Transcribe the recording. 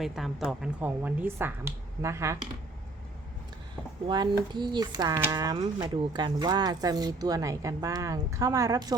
ไปตามต่อกันของวันที่ 3 นะคะ วันที่ 3 มาดูกันว่าจะมีตัวไหนกันบ้าง เข้ามารับชม